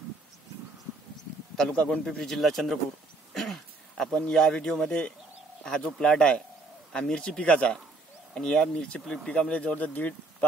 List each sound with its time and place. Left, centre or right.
1.7 s a man's voice: centre
3.3 s a sound: centre
4.3 s speech: centre